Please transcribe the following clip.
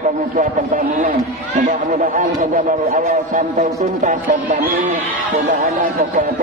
Panitia pertandingan. Mudah-mudahan saja dari awal sampai tuntas pertandingan tidak ada sesuatu.